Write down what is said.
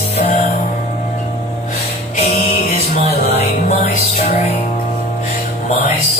Found. He is my light, my strength, my